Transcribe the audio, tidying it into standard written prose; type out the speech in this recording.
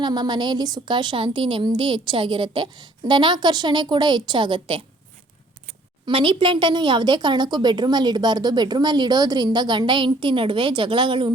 ನಮ್ಮ ಮನೆಯಲ್ಲಿ ಸುಖ, ಶಾಂತಿ, ನೆಮ್ಮದಿ ಹೆಚ್ಚಾಗಿರುತ್ತೆ. ಧನಾಕರ್ಷಣೆ ಕೂಡ ಹೆಚ್ಚಾಗುತ್ತೆ. ಮನಿ ಪ್ಲ್ಯಾಂಟನ್ನು ಯಾವುದೇ ಕಾರಣಕ್ಕೂ ಬೆಡ್ರೂಮಲ್ಲಿ ಇಡಬಾರ್ದು. ಬೆಡ್ರೂಮಲ್ಲಿ ಇಡೋದ್ರಿಂದ ಗಂಡ ಹೆಂಡತಿ ನಡುವೆ ಜಗಳಗಳು.